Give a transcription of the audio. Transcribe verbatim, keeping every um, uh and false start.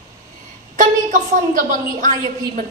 Kani ka fund ka bangi I F P.